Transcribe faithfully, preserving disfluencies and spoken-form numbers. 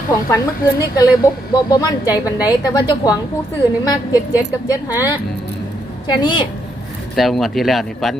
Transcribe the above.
ของฝันเมื่อคืนนี่ก็เลยบ่บ่บ่มั่นใจปานใดแต่ว่าเจ้าของผู้ซื้อนี่มากเจ็ดเจ็ดกับเจ็ดห้า อืม แค่นี้ แต่งวดที่แล้วนี่ฝัน